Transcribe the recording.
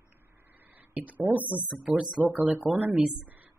It also supports local economies.